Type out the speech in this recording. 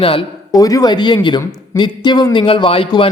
അതിനാൽ ഒരു വരിയെങ്കിലും നിത്യവും നിങ്ങൾ വായിക്കുവാൻ.